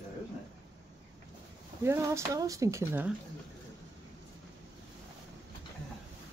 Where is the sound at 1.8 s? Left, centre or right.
Centre.